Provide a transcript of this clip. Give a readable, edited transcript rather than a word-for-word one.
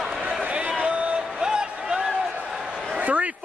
There you go. 3.